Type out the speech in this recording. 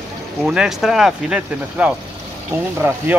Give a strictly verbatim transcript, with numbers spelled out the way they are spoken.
Un extra filete mezclado, un ración.